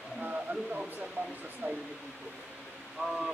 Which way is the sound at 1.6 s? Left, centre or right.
Right.